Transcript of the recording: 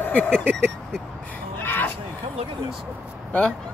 Oh, that's insane. Come look at this. Huh?